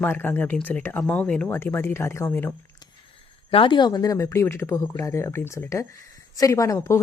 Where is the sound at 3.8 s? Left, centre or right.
Left.